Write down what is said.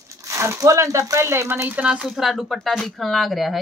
और खोलण तै पहले ही मन्ने इतना सुथरा दुपट्टा दिखण लाग रहा है।